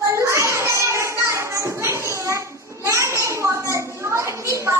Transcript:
Pollution, land and water.